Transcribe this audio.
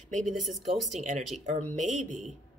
Maybe this is ghosting energy, or maybe